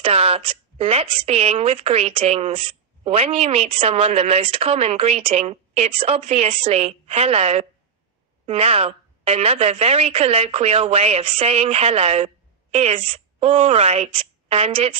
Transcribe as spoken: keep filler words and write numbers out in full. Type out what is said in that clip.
Start. Let's begin with greetings. When you meet someone, the most common greeting, it's obviously hello. Now, another very colloquial way of saying hello is all right, and it's